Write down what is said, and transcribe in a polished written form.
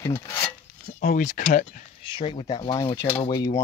You can always cut straight with that line, whichever way you want.